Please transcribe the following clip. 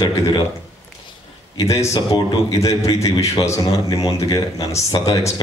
ತಟ್ಟಿದ್ದೀರ. ಇದೇ ಸಪೋರ್ಟು, ಇದೇ ಪ್ರೀತಿ ವಿಶ್ವಾಸನ ನಿಮ್ಮೊಂದಿಗೆ ನಾನು ಸದಾ ಎಕ್ಸ್ಪೆಕ್ಟ್.